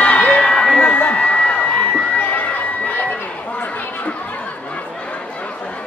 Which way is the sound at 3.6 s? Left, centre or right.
Left.